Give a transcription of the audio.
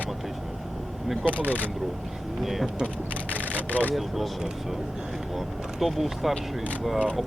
Отлично. Не копали один другого? Не, матрас удобно, все, тепло. Хто був старший за